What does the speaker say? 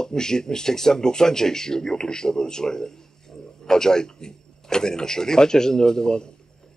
60, 70, 80, 90 çay içiyor bir oturuşta böyle sırayla. Acayip. Efendime söyleyeyim. Kaç yaşında öldü bu adam?